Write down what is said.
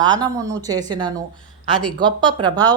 దానమును చేసినను అది గొప్ప ప్రభావం.